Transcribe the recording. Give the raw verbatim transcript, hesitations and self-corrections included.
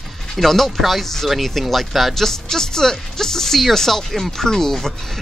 You know, no prizes or anything like that. Just, just to, just to see yourself improve.